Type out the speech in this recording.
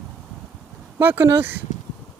Bakınız.